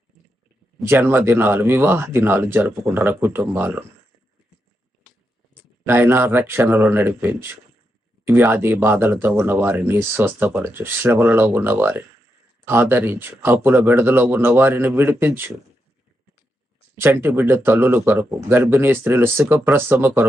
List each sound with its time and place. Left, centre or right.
0.8 s speech: centre
5.8 s speech: centre
17.0 s speech: centre